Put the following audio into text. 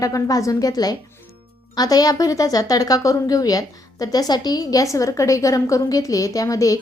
पण भाजून घेतलाय. आता या भरिताचा तडका करून घेऊयात. तर त्यासाठी गॅसवर कढई गरम करून घेतली आहे. त्यामध्ये